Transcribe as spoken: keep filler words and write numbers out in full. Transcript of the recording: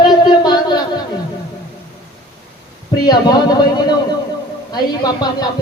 मान राखणे. प्रिय भाऊ बहिणीनो, आई बापाने.